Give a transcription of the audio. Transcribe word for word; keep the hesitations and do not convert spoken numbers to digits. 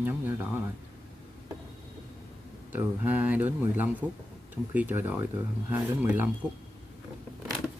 Nhắm cho rõ lại. Từ hai đến mười lăm phút, trong khi chờ đợi từ hai đến mười lăm phút.